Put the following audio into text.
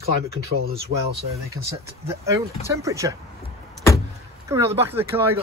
Climate control as well, so they can set their own temperature. Coming on the back of the car, you got